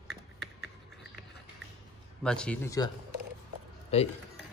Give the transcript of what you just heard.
39 được chưa? Đấy.